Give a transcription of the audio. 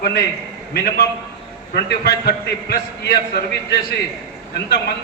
కొన్ని minimum 25-30 plus year service చేసి ఎంతమంది.